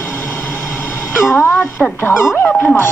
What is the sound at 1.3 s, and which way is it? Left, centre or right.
Dog, left.